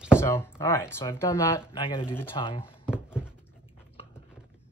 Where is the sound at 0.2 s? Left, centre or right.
Centre.